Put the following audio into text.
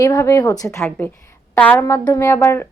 এইভাবেই হচ্ছে থাকবে। তার মাধ্যমে আবার।